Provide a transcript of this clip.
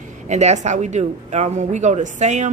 And that's how we do. When we go to Sam's,